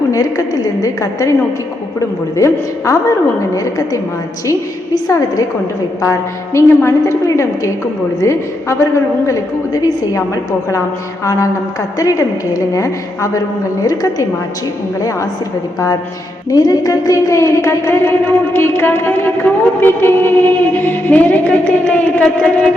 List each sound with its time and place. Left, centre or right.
0.1 s a woman's voice: left
6.0 s a woman's voice: left
11.3 s a woman's voice: left
16.5 s speech: left; by 22.2 s centre
22.2 s a sound: centre